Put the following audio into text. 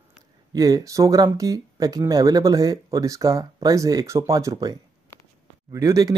ये 100 ग्राम की पैकिंग में अवेलेबल है और इसका प्राइस है 105 रुपये। वीडियो देखने।